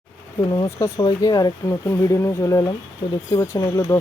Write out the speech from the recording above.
তো নমস্কার সবাইকে, আর একটা নতুন ভিডিও নিয়ে চলে এলাম। তো দেখতে পাচ্ছেন এগুলো 10।